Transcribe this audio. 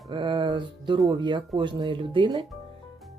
здоров'я кожної людини.